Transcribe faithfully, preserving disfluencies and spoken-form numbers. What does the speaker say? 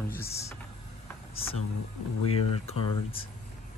Just some weird cards.